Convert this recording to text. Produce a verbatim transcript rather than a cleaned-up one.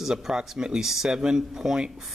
Is approximately seven point